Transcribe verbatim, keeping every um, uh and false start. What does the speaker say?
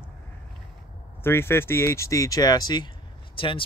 three fifty H D chassis, ten.